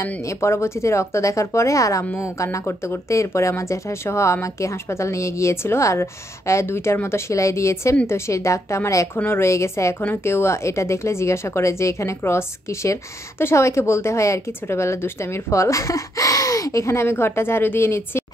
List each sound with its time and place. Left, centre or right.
0.0 s speech: left
9.1 s a woman's voice: left
9.5 s speech: left
17.0 s a woman's voice: left